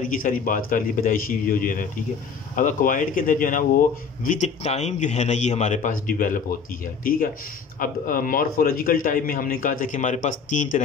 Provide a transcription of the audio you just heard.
की सारी बात कर ली पैदाइशी जो है ना, ठीक है। अब अक्वायर्ड के अंदर जो है ना वो विद टाइम जो है ना ये हमारे पास डेवलप होती है, ठीक है। अब मॉर्फोलॉजिकल टाइप में हमने कहा था कि हमारे पास तीन तरह।